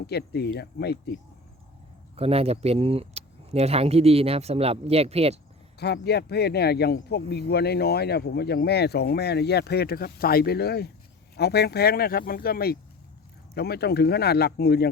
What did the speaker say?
74เนี่ยไม่ติด ก็น่าจะเป็น แนวทางที่ดีนะครับสำหรับแยกเพศ ครับแยกเพศเนี่ยอย่างพวกบีวัวน้อยๆเนี่ยผมว่าอย่างแม่สองแม่เนี่ยแยกเพศนะครับ ใส่ไปเลย เอาแพงๆนะครับ มันก็ไม่ เราไม่ต้องถึงขนาดหลักหมื่นอย่าง